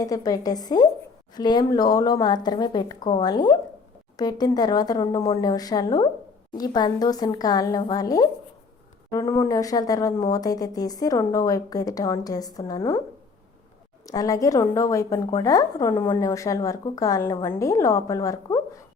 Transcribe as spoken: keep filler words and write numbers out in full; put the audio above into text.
అయితే పెట్టేసి ఫ్లేమ్ లోలో మాత్రమే పెట్టుకోవాలి. పెట్టిన తర్వాత రెండు మూడు నిమిషాలు ఈ బందోసని కాలనివ్వాలి. రెండు మూడు నిమిషాల తర్వాత మూత అయితే తీసి రెండో వైపుకి అయితే టర్న్ చేస్తున్నాను. అలాగే రెండో వైపుని కూడా రెండు మూడు నిమిషాల వరకు కాలనివ్వండి లోపల వరకు.